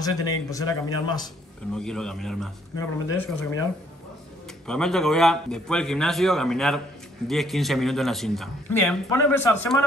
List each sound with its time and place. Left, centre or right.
0.0 s speech: centre
4.6 s speech: centre